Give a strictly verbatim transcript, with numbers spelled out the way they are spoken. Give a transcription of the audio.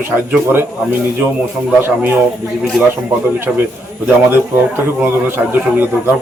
সাহায্য করে। আমি নিজেও মৌসুম দাস, আমিও বিজেপি জেলা সম্পাদক হিসাবে যদি আমাদের তরফ থেকে কোনো ধরনের সাহায্য সুবিধা দরকার।